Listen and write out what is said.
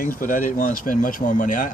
But I didn't want to spend much more money.